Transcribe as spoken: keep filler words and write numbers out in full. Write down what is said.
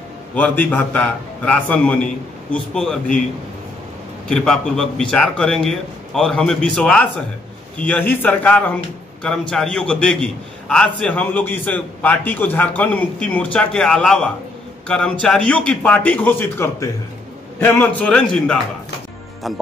वर्दी भत्ता, ration money, उस पर भी कृपा पूर्वक विचार करेंगे। और हमें विश्वास है कि यही सरकार हम कर्मचारियों को देगी। आज से हम लोग इस पार्टी को झारखंड मुक्ति मोर्चा के अलावा कर्मचारियों की पार्टी घोषित करते हैं। हेमंत सोरेन जिंदाबाद।